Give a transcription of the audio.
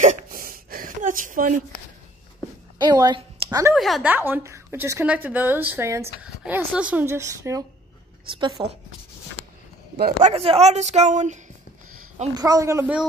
That's funny. Anyway, I know we had that one, which is connected to those fans. I guess this one just, you know, special. But like I said, all this going. I'm probably going to build.